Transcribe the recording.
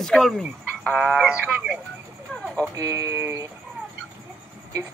Call me. Ah, okay. It's